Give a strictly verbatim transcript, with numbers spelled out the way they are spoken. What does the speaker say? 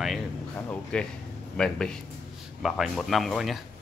Máy cũng khá là ok, bền bỉ, bảo hành một năm các bác nhé.